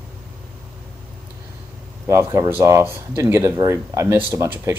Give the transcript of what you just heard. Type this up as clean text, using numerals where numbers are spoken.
Valve covers off. Didn't get a very, I missed a bunch of pictures.